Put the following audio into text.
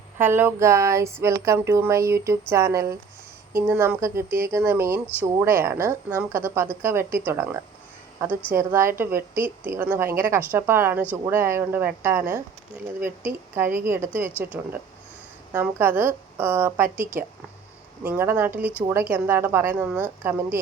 Hello guys, welcome to my YouTube channel. ഇന്ന് നമുക്ക് കിട്ടിയേക്കുന്ന മീൻ ചൂടയാണ്. നമുക്കത് പതുക്കെ വെട്ടിത്തുടങ്ങാം. അത് ചെറുതായിട്ട് വെട്ടി തീർന്ന് ഭയങ്കര കഷ്ടപ്പാടാണ് ചൂടയായതുകൊണ്ട് വെട്ടാൻ. അത് വെട്ടി കഴുകിയെടുത്ത് വെച്ചിട്ടുണ്ട്. നമുക്കത് പറ്റിക്കാം. നിങ്ങളുടെ നാട്ടിൽ ഈ ചൂടയ്ക്ക് എന്താണ് പറയുന്നതെന്ന് കമൻറ്റ്.